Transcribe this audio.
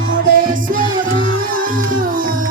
Murudeshwara.